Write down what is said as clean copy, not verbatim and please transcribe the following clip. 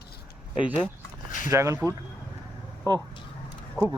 এই যে dragon fruit, ও খুব।